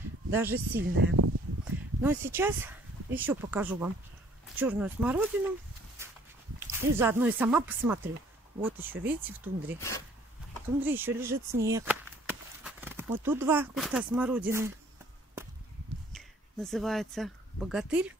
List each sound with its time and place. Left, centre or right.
0.3 s speech: centre
1.2 s a sound: right
2.0 s speech: centre
6.6 s speech: centre
9.8 s speech: centre
10.8 s speech: centre
16.1 s speech: centre